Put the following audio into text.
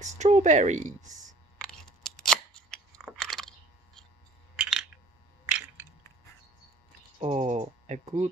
Strawberries. Oh, a good